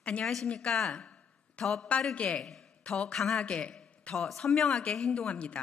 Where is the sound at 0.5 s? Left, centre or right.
Centre.